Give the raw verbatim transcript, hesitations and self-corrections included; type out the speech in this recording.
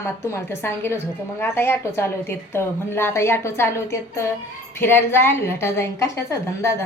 तुम्हाला तर सांगेलच होतं. मग आता ॲटो चालवतेत तर म्हणलं, आता ॲटो चालवतेत तर फिरायला जायला भेटा जाईन, कशाचा धंदा.